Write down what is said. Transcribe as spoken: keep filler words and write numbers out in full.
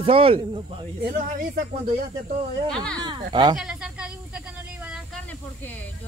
Sol. Él los avisa cuando ya esté todo ya. Ah. Que la cerca dijo usted que no le iba a dar carne porque yo